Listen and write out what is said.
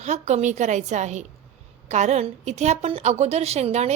हा कमी करायचा आहे, कारण इथे आपण अगोदर शेंगदाणे.